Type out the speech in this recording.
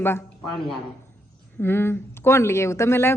બા? પાણી આવે. કોણ લઈ આવ્યું? તમે લાવ્યો?